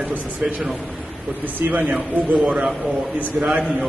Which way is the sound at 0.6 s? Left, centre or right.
Centre.